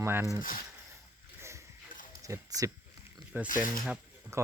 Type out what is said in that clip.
มาณ 70% ครับก็